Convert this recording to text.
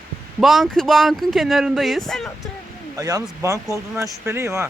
Bankın kenarındayız. Ben oturabilirim. Ay, yalnız bank olduğundan şüpheliyim ha.